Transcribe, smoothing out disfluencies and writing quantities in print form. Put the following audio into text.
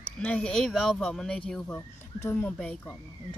Nae, ich eet wel väöl, mer neet hiel väöl. Want d'r mót biekómme. Want